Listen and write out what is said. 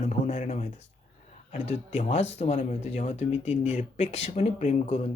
अनुभवणाऱ्यांना माहीत असतो. आणि तो तेव्हाच तुम्हाला मिळतो जेव्हा तुम्ही ते निरपेक्षपणे प्रेम करून.